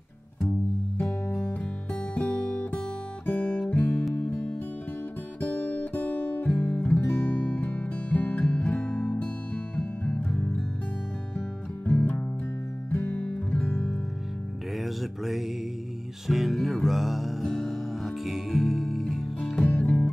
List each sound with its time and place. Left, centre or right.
1.0 s music: centre
3.3 s guitar: left
3.7 s music: left
5.4 s guitar: left
6.6 s music: left
12.9 s guitar: left
13.3 s music: left
14.8 s music: centre
19.8 s music: left